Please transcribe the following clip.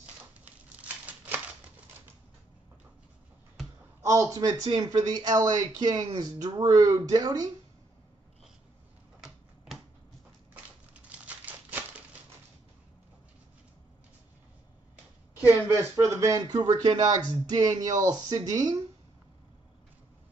Ultimate Team for the LA Kings, Drew Doughty. Canvas for the Vancouver Canucks, Daniel Sedin.